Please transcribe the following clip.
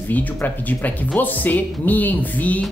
Vídeo para pedir para que você me envie